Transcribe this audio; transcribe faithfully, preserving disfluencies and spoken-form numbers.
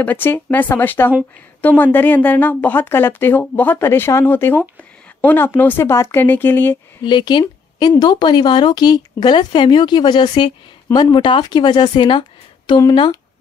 बच्चे, मैं समझता हूँ तुम अंदर ही अंदर ना बहुत कलपते हो, बहुत परेशान होते हो उन अपनों से बात करने के लिए, लेकिन इन दो परिवारों की गलत फहमियों की वजह से, मन मुटाव की वजह से ना तुम ना।